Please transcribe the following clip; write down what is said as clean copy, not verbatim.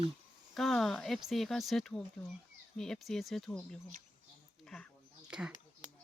ก็ FC ก็ซื้อถูกอยู่ มี FC ซื้อถูกอยู่ค่ะ ค่ะ